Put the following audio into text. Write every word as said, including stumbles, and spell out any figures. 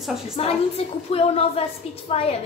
Co się stało? Mechanicy kupują nowe Spitfire.